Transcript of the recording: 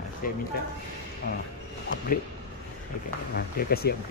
Saya minta upgrade. Dia kasih upgrade.